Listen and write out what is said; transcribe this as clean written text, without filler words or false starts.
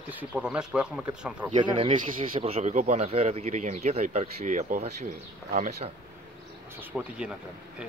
Τις υποδομές που έχουμε και τους ανθρώπους. Για την ενίσχυση σε προσωπικό που αναφέρατε, κύριε Γενικέ, θα υπάρξει απόφαση άμεσα; Θα σας πω τι γίνεται.